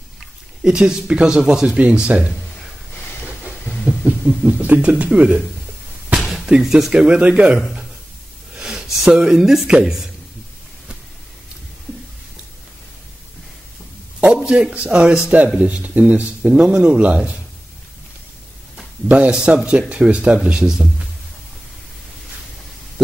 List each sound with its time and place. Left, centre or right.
0.7 s speech: centre
4.0 s a sound: right
4.5 s speech: right
6.2 s a sound: centre
6.9 s speech: centre
8.5 s a sound: centre
9.8 s speech: centre
14.2 s a man's voice: centre
16.4 s speech: centre
19.0 s speech: right